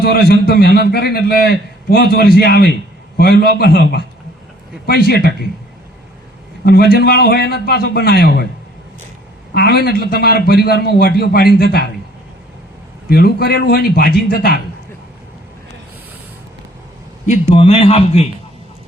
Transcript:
વર્ષ એમ તો મહેનત કરીને એટલે 5 વર્ષે આવે હોય લોબા લોબા પૈસે ટકે, અને વજન વાળો હોય એને જ પાછો બનાવ્યો હોય. આવે ને એટલે તમારા પરિવારમાં વાટીઓ પાડીને જતા રહે, પેલું કરેલું હોય ને ભાજીને જતા રહે. એ ધોમેણ હાફ ગઈ.